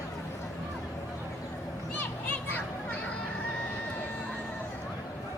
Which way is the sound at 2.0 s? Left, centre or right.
Left.